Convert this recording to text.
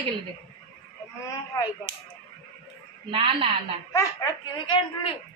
ଦେ। ମୁଁ ଖାଇବି। ନା ନା ନା। କିଣିକି ଆଣିଥିଲି।